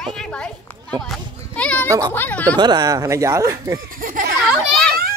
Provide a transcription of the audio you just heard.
Tùm hết à, thằng này dở.